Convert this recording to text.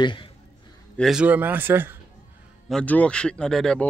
Yuh see weh mi a seh? No joke shit nuh deh deh bout.